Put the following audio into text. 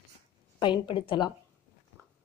பயன்படுத்தலாம்.